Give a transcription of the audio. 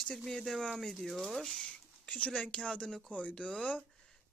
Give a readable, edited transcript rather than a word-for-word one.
Birleştirmeye devam ediyor. Küçülen kağıdını koydu.